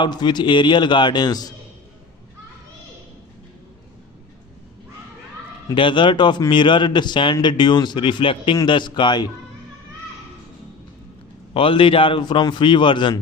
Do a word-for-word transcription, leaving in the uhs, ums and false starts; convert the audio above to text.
With aerial gardens. Desert of mirrored sand dunes reflecting the sky. All these are from free version.